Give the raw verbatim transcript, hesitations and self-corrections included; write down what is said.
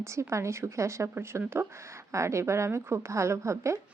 পানি শুকিয়ে আসা পর্যন্ত। আর এবার আমি খুব ভালোভাবে।